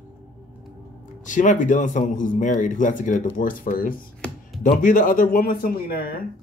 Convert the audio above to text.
She might be dealing with someone who's married who has to get a divorce first. Don't be the other woman, Selena.